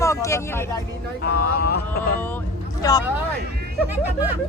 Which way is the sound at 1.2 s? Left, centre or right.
Left.